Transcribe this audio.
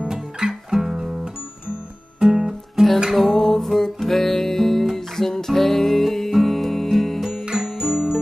And overpays and hates.